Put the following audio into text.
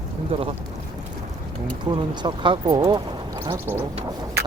힘들어서 몸 푸는 척하고 하고.